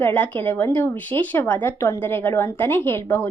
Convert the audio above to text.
ಕೆಲವೊಂದು ವಿಶೇಷವಾದ ತೊಂದರೆಗಳು ಅಂತಲೇ ಹೇಳಬಹುದು.